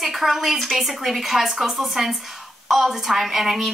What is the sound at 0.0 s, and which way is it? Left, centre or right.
A woman's voice, centre.